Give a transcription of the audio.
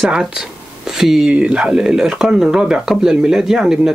في القرن الرابع قبل الميلاد، يعني.